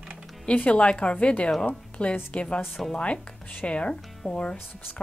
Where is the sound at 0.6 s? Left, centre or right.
Left.